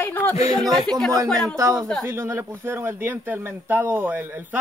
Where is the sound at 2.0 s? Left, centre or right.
Right.